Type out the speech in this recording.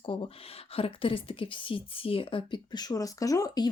Характеристики всі ці підпишу, розкажу. І